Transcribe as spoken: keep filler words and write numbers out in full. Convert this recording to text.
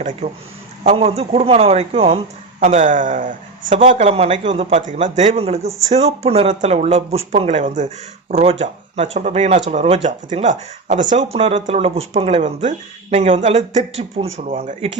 கிடைக்கும். அவங்க வந்து கூடுமான வரைக்கும் அந்த செவ்வாய்க்கிழமை அன்னைக்கு வந்து பார்த்திங்கன்னா தெய்வங்களுக்கு சிவப்பு நிறத்தில் உள்ள புஷ்பங்களை வந்து ரோஜா, நான் சொல்கிற மெயினாக சொல்கிறேன் ரோஜா பார்த்தீங்களா, அந்த சிவப்பு நிறத்தில் உள்ள புஷ்பங்களை வந்து நீங்கள் வந்து அல்லது தெற்றிப்பூன்னு சொல்லுவாங்க, இட்லி.